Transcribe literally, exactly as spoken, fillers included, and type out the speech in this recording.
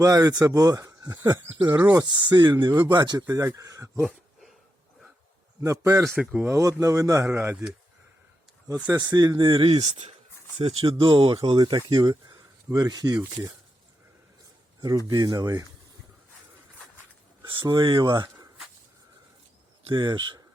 Баються, бо рост сильний. Ви бачите, як от на персику, а от на винограді. Оце сильний ріст. Це чудово, коли такі верхівки. Рубіновий. Слива теж.